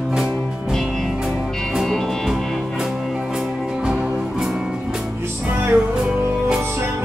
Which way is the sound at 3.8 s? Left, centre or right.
Centre.